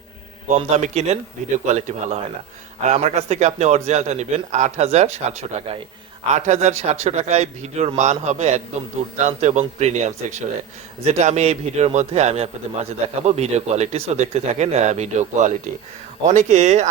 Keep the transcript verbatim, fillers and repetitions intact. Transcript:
কম দামে কিনেন, video quality ভালো হয় না। আর আমার কাছ থেকে আপনি অরিজিনালটা নেবেন আট হাজার সাতশো টাকায়। আট হাজার সাতশো টাকায় ভিডিওর মান হবে একদম দুর্দান্ত এবং প্রিমিয়াম সেকশনে, যেটা আমি এই ভিডিওর মধ্যে আমি আপনাদের মাঝে দেখাবো video quality. So দেখতে থাকেন ভিডিও কোয়ালিটি। অনেকে।